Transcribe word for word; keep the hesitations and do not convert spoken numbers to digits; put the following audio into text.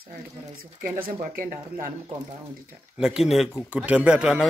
Salikho rahisi khukenda sembo akenda arula ano mucompound ta. Lakini ku- kutembea tu.